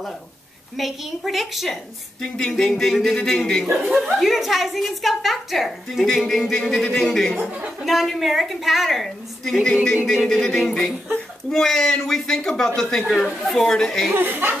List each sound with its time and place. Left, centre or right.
0.7 s a woman's voice: centre
2.3 s speech: centre
4.2 s a woman's voice: centre
7.3 s speech: right
7.8 s a woman's voice: centre
14.1 s speech: right